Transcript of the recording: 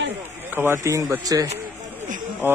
ख़वातीन, बच्चे। और।